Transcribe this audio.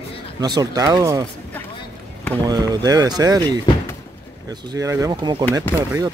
No ha soltado como debe ser y Jesús Higuera, ahí vemos cómo conecta arriba.